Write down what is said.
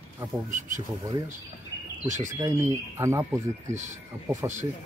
Απόψη ψηφοφορίας. Ουσιαστικά είναι η ανάποδη της απόφαση.